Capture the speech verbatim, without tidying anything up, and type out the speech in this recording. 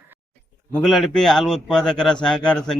ಮುಗುಲಡಿಪಿ ಹಾಲು ಉತ್ಪಾದಕರ ಸಹಕಾರ ಸಂಘ.